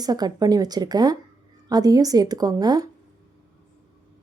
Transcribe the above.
Cut பண்ணி வச்சுருக்கேன், அதையும் சேர்த்துக்கோங்க.